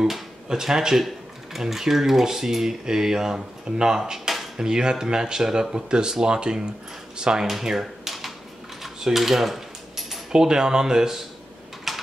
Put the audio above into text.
Attach it, and here you will see a notch, and you have to match that up with this locking sign here. So you're going to pull down on this.